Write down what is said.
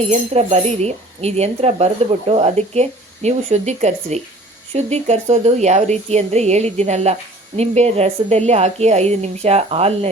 ಯಂತ್ರ ಬರೀರಿ. ಇದು ಯಂತ್ರ ಬರೆದುಬಿಟ್ಟು ಅದಕ್ಕೆ ನೀವು ಶುದ್ಧೀಕರಿಸ್ರಿ. ಶುದ್ಧೀಕರಿಸೋದು ಯಾವ ರೀತಿ ಅಂದರೆ ಹೇಳಿದ್ದೀನಲ್ಲ, ನಿಂಬೆ ರಸದಲ್ಲಿ ಹಾಕಿ 5 ನಿಮಿಷ ಹಾಲಿನಲ್ಲಿ.